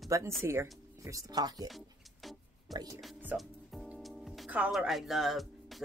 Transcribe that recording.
Buttons here. Here's the pocket right here. So collar I love.